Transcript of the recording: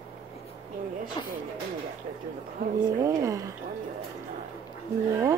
Well, yesterday when they got fed through the bottle, Yeah. Formula and not. Yeah.